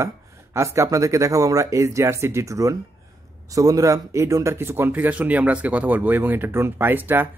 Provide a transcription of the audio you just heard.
আজকে আপনাদেরকে দেখাবো আমরা HJRC D2 drone. So বন্ধুরা, এই ড্রোনটার কিছু কনফিগারেশন নিয়ে আমরা আজকে কথা বলবো এবং এটা ড্রোন প্রাইসটা।